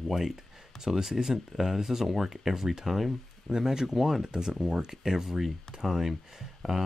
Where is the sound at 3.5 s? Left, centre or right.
Centre.